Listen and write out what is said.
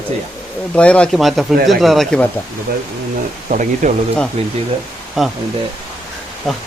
ചെയ്യാം. ഡ്രയറാക്കി മാറ്റാം, ഫ്രിഡ്ജും ഡ്രയറാക്കി മാറ്റാം. ഇതിപ്പോൾ ഒന്ന് തുടങ്ങിയിട്ടേ ഉള്ളൂ, ക്ലീൻ ചെയ്ത് അതിന്റെ.